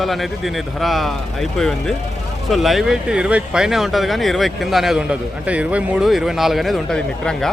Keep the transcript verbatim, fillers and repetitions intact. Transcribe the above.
అనేది దీని ధర అయిపోయి ఉంది. So live weight ఇరవై పైనే ఉంటుంది కానీ ఇరవై కింద అనేది ఉండదు. అంటే ఇరవై మూడు, ఇరవై నాలుగు అనేది ఉంటుంది నికరంగా.